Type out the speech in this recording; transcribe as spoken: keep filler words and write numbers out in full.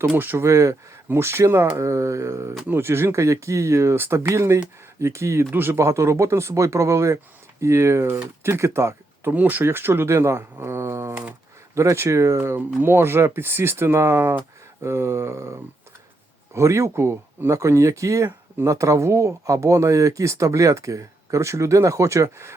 Тому що ви мужчина, е, ну, чи жінка, який е, стабільний, який дуже багато роботи над собою провели. І е, тільки так. Тому що якщо людина, е, до речі, може підсісти на е, горілку, на коньяки, на траву або на якісь таблетки. Коротше, людина хоче.